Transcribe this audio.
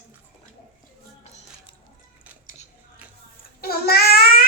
Mamma.